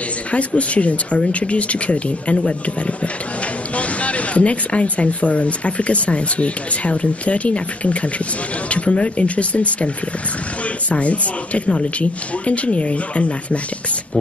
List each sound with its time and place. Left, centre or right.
0.3 s speech: left
3.7 s speech: left
10.9 s speech: left